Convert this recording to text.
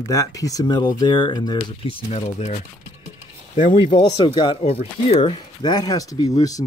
That piece of metal there, and there's a piece of metal there. Then we've also got over here, that has to be loosened.